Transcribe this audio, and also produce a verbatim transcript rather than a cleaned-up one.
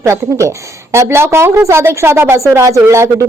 ಪ್ರತಿಮೆಗೆ ಬ್ಲಾಕ್ ಕಾಂಗ್ರೆಸ್ ಅಧ್ಯಕ್ಷರಾದ ಬಸವರಾಜ್ ಉಳ್ಳಾಗಡ್ಡಿ.